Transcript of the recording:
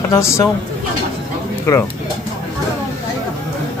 찾았어? 그럼.